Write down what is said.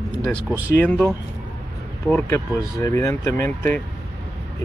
Descosiendo, porque pues evidentemente.